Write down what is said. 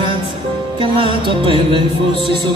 Che la tua pelle fosse solo.